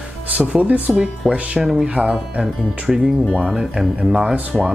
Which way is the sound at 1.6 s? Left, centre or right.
Centre.